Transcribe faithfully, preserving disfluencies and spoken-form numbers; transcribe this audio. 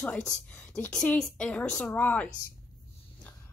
Lights, the case and her eyes.